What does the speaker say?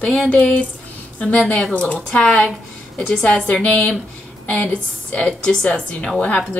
Band-Aids. And then they have a little tag that just has their name, and it just says, you know, what happens.